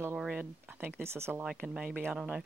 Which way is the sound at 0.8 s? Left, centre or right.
Right.